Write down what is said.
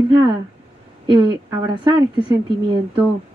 Nada, abrazar este sentimiento.